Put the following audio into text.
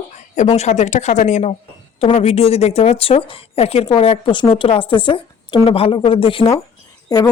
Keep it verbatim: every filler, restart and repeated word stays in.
এবং সাথে একটা খাতা নিয়ে নাও। তোমরা ভিডিওতে দেখতে পাচ্ছ, একের পর এক প্রশ্ন উত্তর আসতেছে, তোমরা ভালো করে দেখে নাও এবং।